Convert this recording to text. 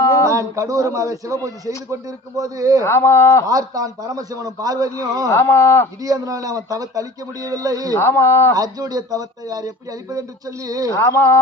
நான் கடூரமாக சிவபூஜை செய்து கொண்டிருக்கும் போது பார்த்தான் பரமசிவனும் பார்வதியும். இடியந்தனால அவன் தவத்தை அழிக்க முடியவில்லை. அர்ஜுனுடைய தவத்தை யார் எப்படி அழிப்பது என்று சொல்லி.